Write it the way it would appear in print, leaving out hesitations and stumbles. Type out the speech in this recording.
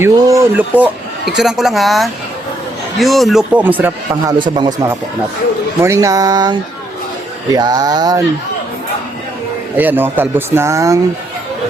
Yun, lupo. Picturean ko lang ha. Yun, lupo. Masarap panghalo sa bangos, mga kapoknat. Morning nang. Ayan. Ayan oh, talbos ng.